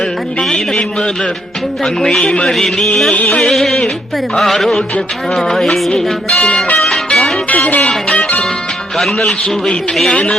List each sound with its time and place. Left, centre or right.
1.8 s music: centre
2.5 s music: centre
6.3 s speech: left
6.7 s music: centre
7.5 s music: left
10.1 s speech: left